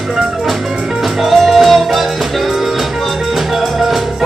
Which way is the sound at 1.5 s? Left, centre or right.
Centre.